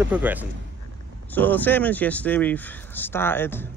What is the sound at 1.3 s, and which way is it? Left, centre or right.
Speech, centre.